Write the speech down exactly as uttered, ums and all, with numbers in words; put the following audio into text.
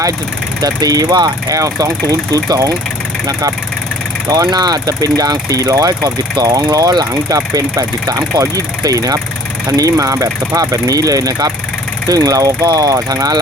จะจะตีว่า แอล สองศูนย์ศูนย์สอง นะครับ ล้อหน้าจะเป็นยาง สี่ร้อย ขอบ สิบสอง ล้อหลังจะเป็น แปดสิบสาม ขอบ ยี่สิบสี่ นะครับ คันนี้มาแบบสภาพแบบนี้เลยนะครับ ซึ่งเราก็ทางร้าน